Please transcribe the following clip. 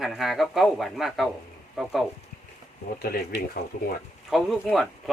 หันหากับเก้าบันมาเก้าเก้าเก้า โอ้ตัวเลขวิ่งเข้าทุกงวด เขาทุกงวด